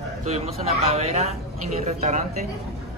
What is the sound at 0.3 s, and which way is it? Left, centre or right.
Speech, right.